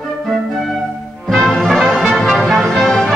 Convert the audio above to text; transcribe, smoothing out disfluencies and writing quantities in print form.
(no speech)